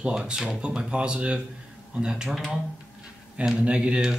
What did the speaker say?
Plug. So I'll put my positive on that terminal and the negative.